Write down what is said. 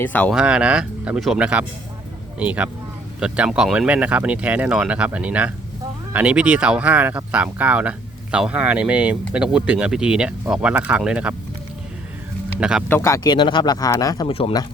นี่เสาห้านะท่านผู้ชมนะครับ นี่ครับจดจำกล่องแม่นๆนะครับ อันนี้แท้แน่นอนนะครับ อันนี้นะ อันนี้พิธีเสาห้านะครับ39นะเสาห้านี่ไม่ต้องพูดถึงอะพิธีเนี้ยออกวัดระฆังด้วยนะครับ ต้องกะเกณฑ์นะครับ ราคานะท่านผู้ชมนะ